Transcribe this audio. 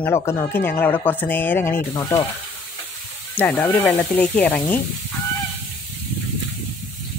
നോക്കി ഞങ്ങളവിടെ കുറച്ച് നേരം ഇങ്ങനെ ഇരുന്നു കേട്ടോ. ഇതാണ്ടോ അവർ വെള്ളത്തിലേക്ക് ഇറങ്ങി.